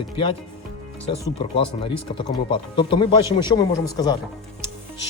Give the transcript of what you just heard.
5. Це супер класна нарізка в такому випадку. Тобто ми бачимо, що ми можемо сказати.